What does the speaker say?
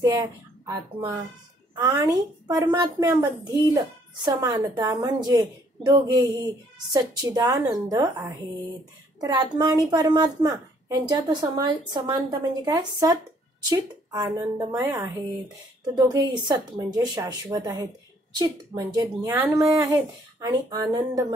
ते आत्मा आणि परमात्म्यामधील समानता म्हणजे दोघेही सच्चिदानंद आहेत. तर आत्मा आणि परमात्मा यांच्यात समानता म्हणजे काय? सत चित आनंदमय आहेत. तर दोघेही सत म्हणजे शाश्वत आहेत, चित म्हणजे ज्ञानमय आहेत आणि आनंदमय.